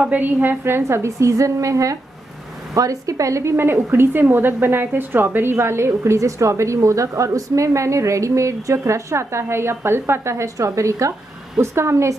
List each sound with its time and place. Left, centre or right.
0.0 s a woman's voice: right